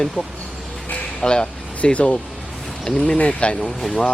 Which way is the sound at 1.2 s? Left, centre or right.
Left.